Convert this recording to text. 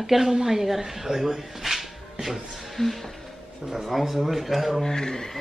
¿A qué hora vamos a llegar aquí? Ay, güey. Pues, se las vamos en el carro.